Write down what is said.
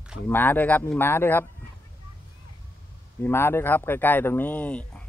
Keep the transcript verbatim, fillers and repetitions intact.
มีม้าด้วยครับ มีม้าด้วยครับ มีม้าด้วยครับ ใกล้ๆตรงนี้